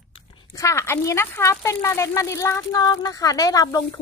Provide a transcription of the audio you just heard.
ค่ะ อันนี้นะคะเป็นเมล็ดมะลิรากงอกนะคะ ได้รับลงถุง